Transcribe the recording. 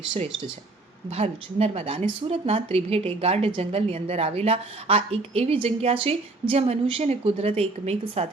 શ્રેષ્ઠ છે. ભરૂચ, નર્મદા અને સુરતના ત્રિભેટે ગાઢ જંગલની અંદર આવેલા આ એક એવી જગ્યા છે જ્યાં મનુષ્ય અને કુદરતે એકમેક સાથે.